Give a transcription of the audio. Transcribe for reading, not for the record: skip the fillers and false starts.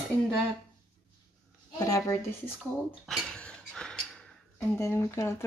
In the whatever this is called. And then we're gonna throw.